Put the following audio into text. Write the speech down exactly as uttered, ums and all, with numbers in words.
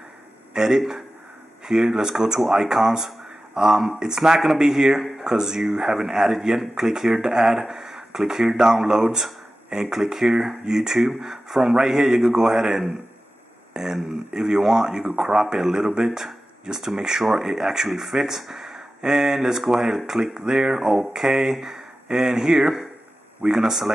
Edit. Here, let's go to icons. Um, it's not gonna be here 'cause you haven't added yet. Click here to add, click here downloads, and click here YouTube. From right here, you could go ahead and, and if you want, you could crop it a little bit just to make sure it actually fits. And let's go ahead and click there, okay. And here, we're gonna select